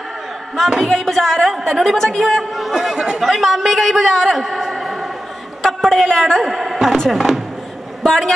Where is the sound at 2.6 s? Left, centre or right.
Centre.